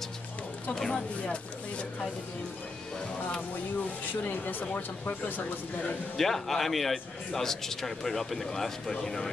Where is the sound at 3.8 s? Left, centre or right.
Left.